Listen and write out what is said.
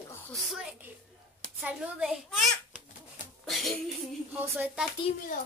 Josué, salude. Josué está tímido.